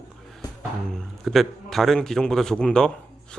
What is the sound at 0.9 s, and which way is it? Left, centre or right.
A man's voice, centre.